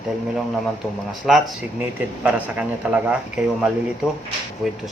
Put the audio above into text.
Dahil meron naman itong mga slots, signated para sa kanya talaga. Hindi kayo malilito. Avoid to.